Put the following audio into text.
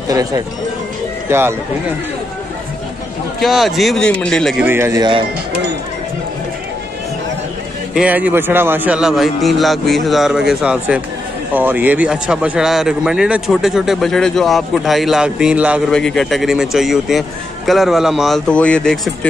63। क्या हाल है? ठीक है। क्या अजीब अजीब मंडी लगी हुई है जी यार। ये है जी बछड़ा माशाल्लाह भाई 3,20,000 रुपये के हिसाब से, और ये भी अच्छा बछड़ा है, रिकमेंडेड है। छोटे छोटे बछड़े जो आपको 2.5 लाख 3 लाख रुपए की कैटेगरी में चाहिए होती हैं, कलर वाला माल, तो वो ये देख सकते हो।